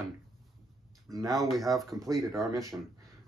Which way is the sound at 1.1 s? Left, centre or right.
Centre.